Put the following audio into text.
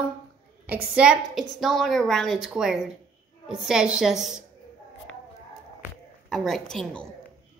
Except it's no longer rounded squared. It says just a rectangle.